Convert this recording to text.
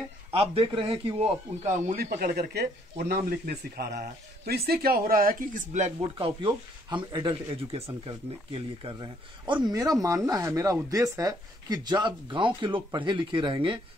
आप देख रहे हैं कि वो उनका उंगली पकड़ करके वो नाम लिखने सिखा रहा है। तो इससे क्या हो रहा है कि इस ब्लैक बोर्ड का उपयोग हम एडल्ट एजुकेशन करने के लिए कर रहे हैं। और मेरा मानना है, मेरा उद्देश्य है कि जब गांव के लोग पढ़े लिखे रहेंगे।